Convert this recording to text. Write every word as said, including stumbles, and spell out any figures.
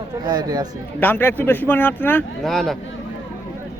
হ্যাঁ, ঠিক আছে। দামটা একটু বেশি মনে হচ্ছে না? না না।